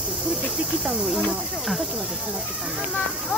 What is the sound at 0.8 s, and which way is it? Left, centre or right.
Speech, centre.